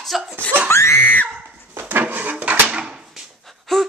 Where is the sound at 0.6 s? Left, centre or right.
Left.